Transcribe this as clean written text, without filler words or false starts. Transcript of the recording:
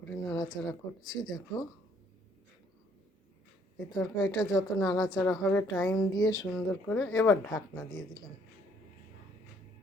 করে নাড়াচাড়া করছি। দেখো, এই তরকারিটা যত নাড়াচাড়া হবে টাইম দিয়ে সুন্দর করে। এবার ঢাকনা দিয়ে দিলাম।